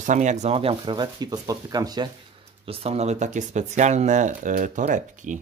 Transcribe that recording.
Czasami jak zamawiam krewetki, to spotykam się, że są nawet takie specjalne torebki.